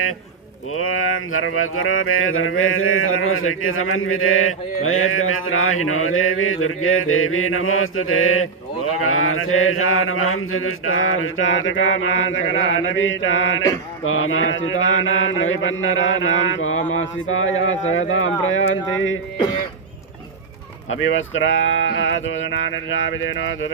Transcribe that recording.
ఓం సర్వస్వరూపే సర్వేశే సర్వశక్తి సమన్వితే భయభ్యస్త్రాహినో దేవి దుర్గే దేవి నమోస్తుతే. లోకానశేషానమహం సుదుష్టాదుష్టాత్ కామాన్ సకలానభీష్టాన్ త్వామాశ్రితానాం నవిపన్నరాణాం త్వామాశ్రితాయా సహతాం ప్రయాంతి. అభివస్త్రాదోదనానిర్షావిదేనో.